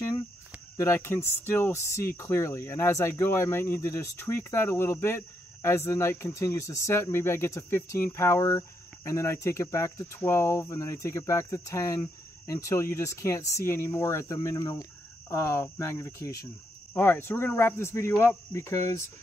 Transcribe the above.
That I can still see clearly. And as I go, I might need to just tweak that a little bit as the night continues to set. Maybe I get to 15 power and then I take it back to 12 and then I take it back to 10 until you just can't see anymore at the minimal magnification. All right, so we're gonna wrap this video up because